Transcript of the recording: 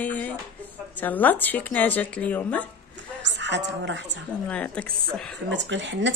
تهلات فيك نجاة اليوم. بصحتها وراحتها. الله يعطيك الصحة. ما تبغي الحنة.